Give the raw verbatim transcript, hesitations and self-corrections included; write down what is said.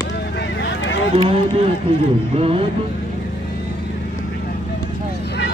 बहुत ही अच्छी गेंद, बहुत ही।